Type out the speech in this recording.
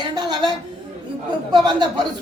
ஏன்டால் அவ இப்போ வந்த போலீஸ்.